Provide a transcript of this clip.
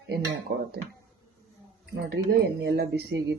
ಎಣ್ಣೆ ಹಾಕೊಳತ್ತೇನೆ ನೋಡ್ರಿ. ಈಗ ಎಣ್ಣೆ ಎಲ್ಲ ಬಿಸಿ ಆಗೈತಿ.